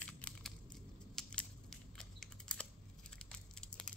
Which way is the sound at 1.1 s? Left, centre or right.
Centre.